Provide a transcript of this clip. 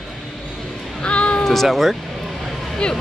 Does that work?